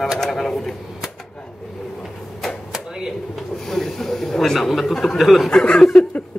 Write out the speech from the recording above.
Wih, nak tutup jalan tu terus.